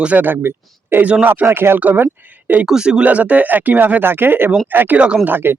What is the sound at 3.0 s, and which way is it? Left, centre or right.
Speech, right.